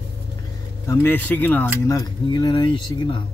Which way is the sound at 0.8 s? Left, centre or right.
Centre.